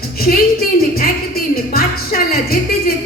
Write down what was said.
সেই দিন একদিন পাঠশালা যেতে যেতে।